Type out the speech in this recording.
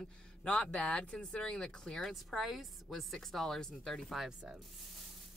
Not bad considering the clearance price was $6.35.